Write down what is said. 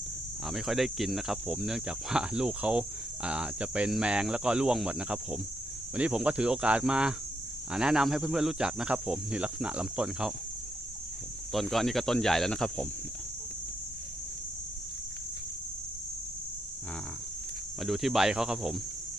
ไม่ค่อยได้กินนะครับผมเนื่องจากว่าลูกเขา จะเป็นแมงแล้วก็ร่วงหมดนะครับผมวันนี้ผมก็ถือโอกาสมา แนะนำให้เพื่อนๆรู้จักนะครับผมนี่ลักษณะลำต้นเขา ต้นก็นี่ก็ต้นใหญ่แล้วนะครับผม มาดูที่ใบเขาครับผม